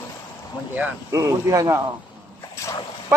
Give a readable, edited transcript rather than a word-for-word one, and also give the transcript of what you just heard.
Muntihan. Muntihan na, oh.